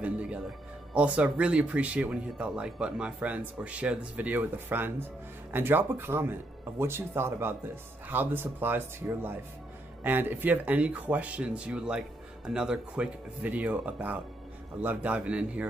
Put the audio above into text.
In together. Also, I really appreciate when you hit that like button, my friends, or share this video with a friend, and drop a comment of what you thought about this, how this applies to your life. And if you have any questions you would like another quick video about, I love diving in here.